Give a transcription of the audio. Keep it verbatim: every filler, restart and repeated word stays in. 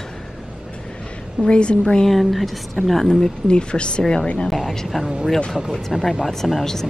Raisin Bran. I just, I'm not in the mood, need for cereal right now. I actually found real cocoa wheats. Remember I bought some and I was just gonna